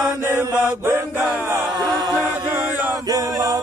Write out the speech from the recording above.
Nemagwenga.